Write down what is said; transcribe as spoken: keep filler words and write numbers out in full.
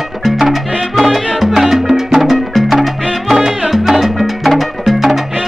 ¿Qué voy a hacer? ¿Qué voy a hacer? ¿Qué